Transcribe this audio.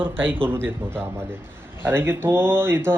काही करू देत नव्हता आम्हाला, कारण की तो इथं.